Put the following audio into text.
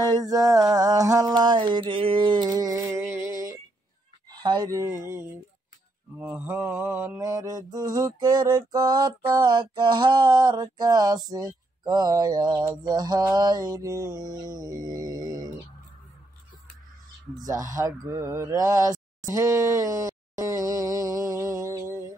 জাহালাই রে, হায় রে মোহনের দুঃখের কথা কাহার কাছে কয়া যাহাই রে। যাহা গোরা হে।